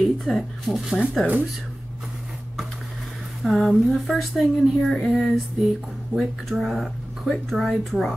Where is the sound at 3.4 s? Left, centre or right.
Centre.